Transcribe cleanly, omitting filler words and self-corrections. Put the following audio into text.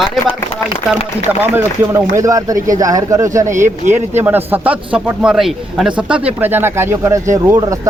બારે બાર પરા વિસ્તારમાંથી તમામ વ્યક્તિઓ મને ઉમેદવાર તરીકે જાહેર કર્યો છે અને એ રીતે મને સતત સપોર્ટમાં રહી અને સતત એ પ્રજાના કાર્યો કરે છે. રોડ રસ્તા.